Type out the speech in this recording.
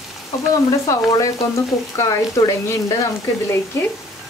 അപ്പോൾ നമ്മുടെ സവോളയൊക്കെ ഒന്ന് കുക്കായി തുടങ്ങിയിട്ടുണ്ട്. നമുക്കിതിലേക്ക്